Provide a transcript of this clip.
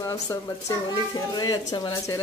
आप सब बच्चे होली खेल रहे हैं, अच्छा हमारा चेहरा।